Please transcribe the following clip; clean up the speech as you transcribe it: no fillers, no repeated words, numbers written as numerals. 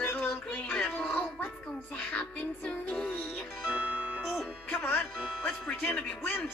Little green apple. Oh, what's going to happen to me? Oh, come on. Let's pretend to be wind.